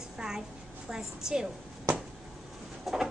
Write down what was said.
5 plus 2.